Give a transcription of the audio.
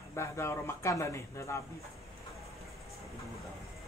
Dah orang makan dah nih, dah habis. Tapi dulu dah.